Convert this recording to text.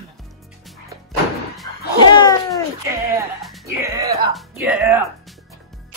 Yeah! Yeah! Yeah! Yeah!